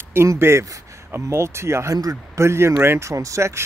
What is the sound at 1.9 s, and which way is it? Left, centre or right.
Speech, right.